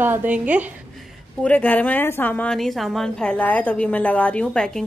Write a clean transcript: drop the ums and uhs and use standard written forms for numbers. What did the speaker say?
लगा देंगे। पूरे घर में सामान ही सामान फैला है, तभी मैं लगा रही हूँ, पैकिंग।